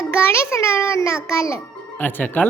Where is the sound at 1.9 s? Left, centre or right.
Left.